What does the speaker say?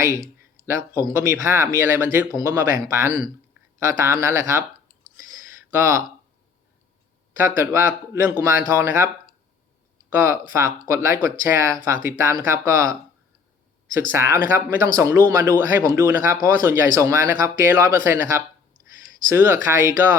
แล้วผมก็มีภาพมีอะไรบันทึก ผมก็มาแบ่งปัน ก็ตามนั้นแหละครับ ก็ ถ้าเกิดว่าเรื่องกุมารทองนะครับ ก็ฝากกดไลค์กดแชร์ ฝากติดตามนะครับ ก็ ศึกษาเอานะครับ ไม่ต้องส่งรูปมาดูให้ผมดูนะครับ เพราะว่าส่วนใหญ่ส่งมานะครับ เก๊100%นะครับ ซื้อกับใครก็